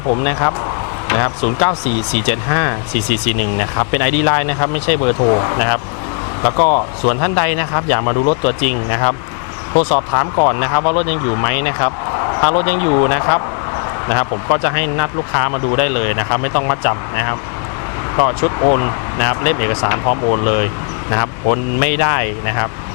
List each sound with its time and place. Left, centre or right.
0.1 s speech: left